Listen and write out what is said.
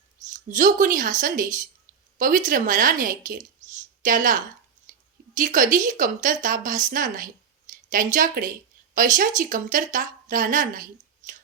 जो कोणी हा संदेश पवित्र मनाने ऐकेल त्याला ती कधीही कमतरता भासणार नाही. त्यांच्याकडे पैशाची कमतरता राहणार नाही.